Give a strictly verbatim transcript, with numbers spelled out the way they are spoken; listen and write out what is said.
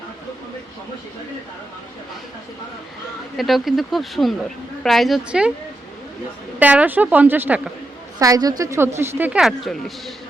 এটাও কিন্তু খুব সুন্দর। প্রাইস হচ্ছে তেরোশো পঞ্চাশ টাকা। সাইজ হচ্ছে ছত্রিশ থেকে আটচল্লিশ।